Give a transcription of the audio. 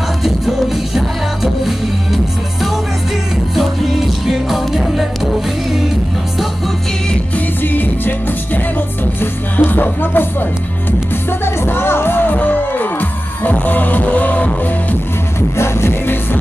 A ty to víš a já to vím, jsme souhvězdí, co knížky o něm nepoví. Mám 100 chutí ti říct, že už tě moc dobře znám. Stop, naposled. Jste tady s náma. Tak dej mi.